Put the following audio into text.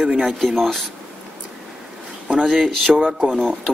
部に入っています。同じ小学校の友